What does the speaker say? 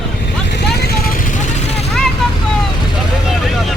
వర్ధిల్లాలి గౌరవ నాయకత్వం.